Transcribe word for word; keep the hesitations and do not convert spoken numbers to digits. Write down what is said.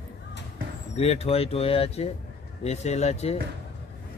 Great white way আছে, SL আছে।